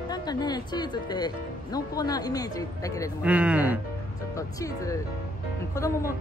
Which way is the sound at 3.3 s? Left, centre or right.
Centre.